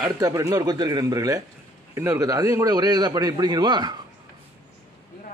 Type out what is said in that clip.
அடுத்து அப்புறம் இன்னொரு கொத்து இருக்கு நண்பர்களே, இன்னொரு கொத்து அதையும் கூட ஒரே இதாக பண்ணி பிடிங்கிடுவோம்.